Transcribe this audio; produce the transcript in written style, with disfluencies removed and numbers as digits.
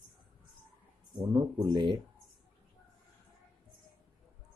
অনুকূলে।